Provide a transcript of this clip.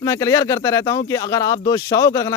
मैं क्लियर करता रहता हूँ कि अगर आप दो शौक रखना।